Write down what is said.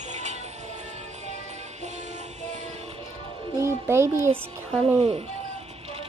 The baby is coming.